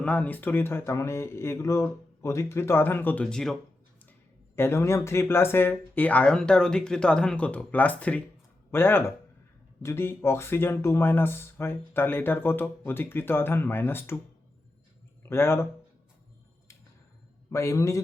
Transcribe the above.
না, নিস্তড়িত হয়। তার মানে এগুলোর অধিকৃত আধান কত? 0। অ্যালুমিনিয়াম 3+-এর এই আয়নটার অধিকৃত আধান কত? +3। বোঝা গেল? যদি অক্সিজেন 2- হয়, তাহলে এটার কত অধিকৃত আধান? -2। বোঝা গেল? বা এমনি যদি